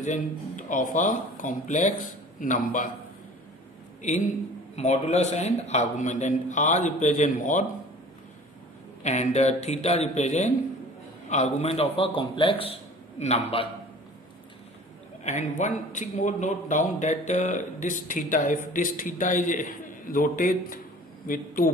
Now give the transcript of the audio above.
Of a complex number in modulus and argument, and r represent mod and theta represent argument of a complex number. And one thing more, note down that this theta, if this theta is rotate with 2